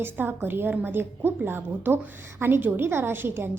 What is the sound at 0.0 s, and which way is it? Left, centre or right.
A woman's voice, right.